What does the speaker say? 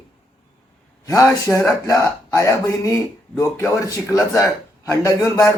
ह्या शहरातल्या आया बहिणी डोक्यावर चिखलाचा हंडा घेऊन बाहेर.